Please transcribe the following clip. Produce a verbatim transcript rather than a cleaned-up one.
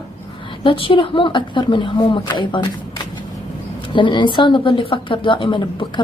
لا تشيل هموم أكثر من همومك أيضا، لأن الإنسان يظل يفكر دائما ببكرة.